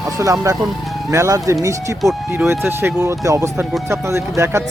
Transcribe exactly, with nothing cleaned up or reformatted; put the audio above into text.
আসলে আমরা এখন মেলার যে মিষ্টি পট্টি রয়েছে সেগুলোতে অবস্থান করছি, আপনাদেরকে দেখাচ্ছি।